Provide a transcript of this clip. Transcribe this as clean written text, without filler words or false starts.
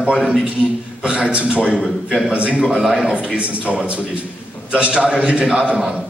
Ball in die Knie, bereit zum Torjubel, während Masingo allein auf Dresdens Torwart zulief. Das Stadion hielt den Atem an.